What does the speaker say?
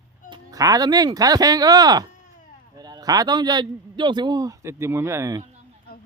ขาต้องนิ่ง ขาต้องแข็ง เออ ขาต้องอย่าโยกสิ โอ้ย แต่ตีมวยไม่ได้นี่